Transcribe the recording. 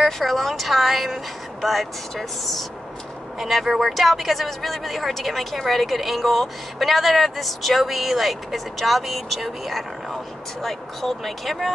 For a long time, but just it never worked out because it was really, really hard to get my camera at a good angle. But now that I have this Joby, like, is it Joby? Joby? I don't know, to like hold my camera.